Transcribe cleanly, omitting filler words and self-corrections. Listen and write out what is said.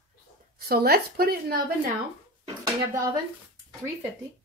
So let's put it in the oven now. We have the oven, 350.